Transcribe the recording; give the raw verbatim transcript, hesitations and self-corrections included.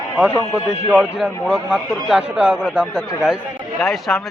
অসংখ্য দেশি অরিজিনাল মোরগ মাত্র চারশো টাকা করে দাম চাচ্ছে গাইস। গাইস, সামনে।